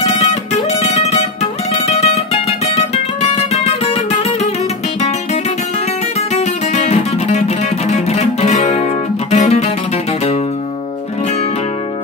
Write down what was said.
(no speech)